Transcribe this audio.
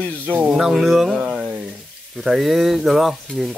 Nòng nướng. Chú thấy được không? Nhìn.